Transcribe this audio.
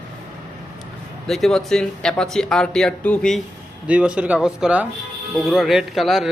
দেখতে পাচ্ছেন Apache RTR 2V, 2 বছরের কাগজ করা, বগুড়া রেড কালার।